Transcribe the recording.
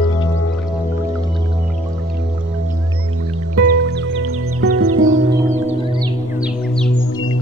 (no speech)